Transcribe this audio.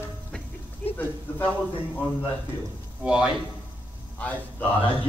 The fellow's name on left field. Why? I thought I'd